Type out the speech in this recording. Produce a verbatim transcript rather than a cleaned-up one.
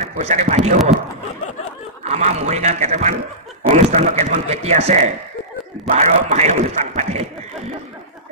পইচাটো বাঢ়ি হ'ব। আমাৰ মৰিগাঁৱত কেইটামান অনুষ্ঠানৰ কেইটামান ব্যক্তি আছে, বাৰ মাহে অনুষ্ঠান পাতে।